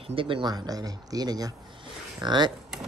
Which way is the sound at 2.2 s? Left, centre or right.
Right.